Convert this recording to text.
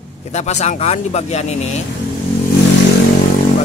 Kita pasangkan di bagian ini.